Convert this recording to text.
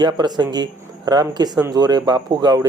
या प्रसंगी रामकिसन जोरे, बापू गावडे.